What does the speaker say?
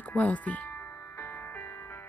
Wealthy.